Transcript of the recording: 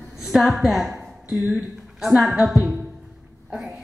Stop that, dude. It's not helping. Okay.